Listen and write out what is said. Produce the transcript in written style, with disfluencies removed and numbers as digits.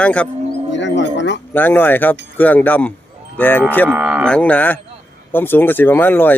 างครับ มีนางน้อยก่อนเนาะ นางน้อยครับ เครื่องดำแดงเข้มหนังหนา ความสูงก็สิประมาณ